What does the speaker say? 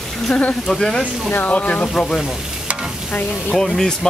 ¿No tienes? No. Okay, no problema. Are you gonna eat Con mis.